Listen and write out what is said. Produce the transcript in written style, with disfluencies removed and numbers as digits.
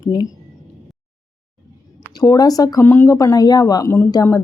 थोडासा खमंगपणा यावा म्हणून त्यामध्ये.